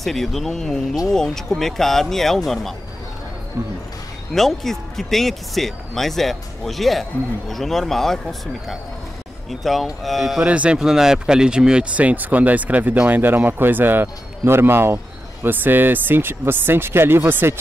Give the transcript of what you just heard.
Inserido num mundo onde comer carne é o normal. Não que tenha que ser, mas é. Hoje é. Hoje o normal é consumir carne. Então, E, por exemplo, na época ali de 1800, quando a escravidão ainda era uma coisa normal, você sente que ali você